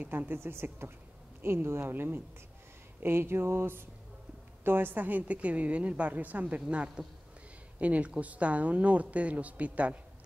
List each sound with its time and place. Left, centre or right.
0.3 s speech: right